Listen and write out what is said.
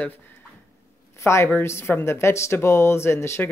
Fibers from the vegetables and the sugar.